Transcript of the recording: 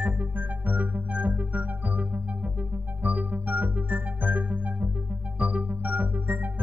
(no speech)